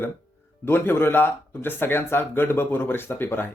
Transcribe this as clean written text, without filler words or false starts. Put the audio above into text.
2 फेब्रुवारीला तुमच्या सगळ्यांचा गट ब पूर्वपरीक्षेचा पेपर आहे.